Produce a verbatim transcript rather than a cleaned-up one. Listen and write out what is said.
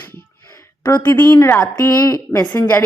প্রতিদিন রাতে মেসেঞ্জারে।